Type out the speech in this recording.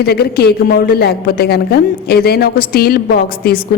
మీ దగ్గర cake mould లేకపోతే కనుక ఏదైనా ఒక స్టీల్ బాక్స్ తీసుకుని.